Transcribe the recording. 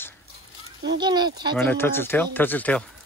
I'm gonna touch You want to touch his tail? Touch his tail.